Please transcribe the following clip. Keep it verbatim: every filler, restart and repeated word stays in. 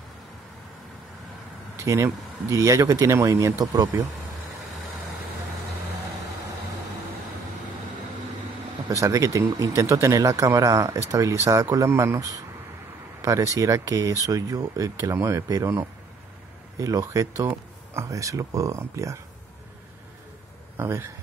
Tiene, diría yo que tiene movimiento propio. A pesar de que tengo, intento tener la cámara estabilizada con las manos, pareciera que soy yo el que la mueve, pero no. El objeto, a ver si lo puedo ampliar. A ver.